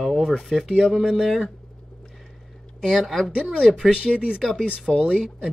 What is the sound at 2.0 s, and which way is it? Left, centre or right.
Boat, centre.